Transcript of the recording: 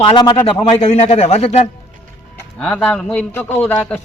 પાલા માટે ડફામાઈ કરી નાખે, રહેવા દે તાર. હા, તાર હું એમ તો કહું, તાર કશું.